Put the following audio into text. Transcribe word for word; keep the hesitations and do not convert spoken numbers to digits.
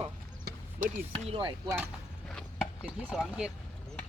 เบิดดินสี่ร้อยกว่า เส้นที่สองเฮ็ด